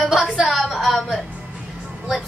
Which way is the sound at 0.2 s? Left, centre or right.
Centre.